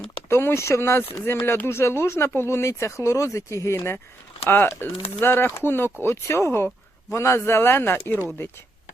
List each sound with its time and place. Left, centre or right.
0.3 s speech: left
4.4 s speech: left